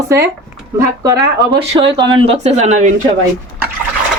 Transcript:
ভাগ করা অবশ্যই কমেন্ট বক্সে জানাবেন সবাই।